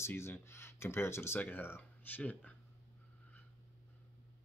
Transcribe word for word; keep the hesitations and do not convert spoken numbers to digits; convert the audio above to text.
Season compared to the second half. Shit.